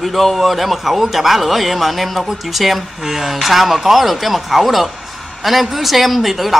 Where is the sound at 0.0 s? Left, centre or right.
Centre.